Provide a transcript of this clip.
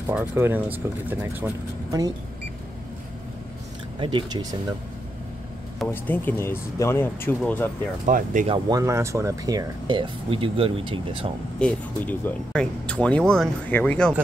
Barcode, and let's go get the next one. 20. I dig Jason though. I was thinking is they only have two rows up there, but they got one last one up here. If we do good, we take this home. If we do good. All right, 21. Here we go.